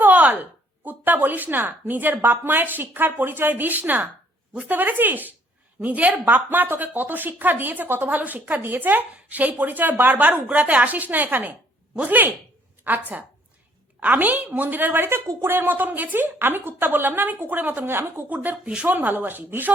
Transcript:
বল, কুত্তা বলিস না, নিজের বাপ মায়ের শিক্ষার পরিচয় দিস না, বুঝতে পেরেছিস? নিজের বাপ মা তোকে কত শিক্ষা দিয়েছে, কত ভালো শিক্ষা দিয়েছে, সেই পরিচয় বারবার উগরাতে আসিস না এখানে, বুঝলি? আচ্ছা, আমি মন্দিরের বাড়িতে কুকুরের মতন গেছি, আমি কুত্তা বললাম না, আমি কুকুরের মতন গেছি। আমি কুকুরদের ভীষণ ভালোবাসি, ভীষণ।